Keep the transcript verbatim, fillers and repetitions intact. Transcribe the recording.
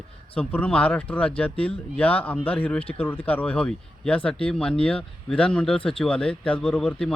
संपूर्ण महाराष्ट्र राज्यातील या आमदार हिरवे स्टिकरवरती कारवाई व्हावी यासाठी माननीय विधानमंडळ सचिवालय, त्याचबरोबर ती.